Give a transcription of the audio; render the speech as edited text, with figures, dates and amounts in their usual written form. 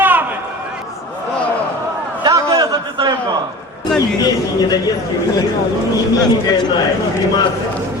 Дякую за підтримку. И песни не донецкие у них, и мимика иная, и гримасы.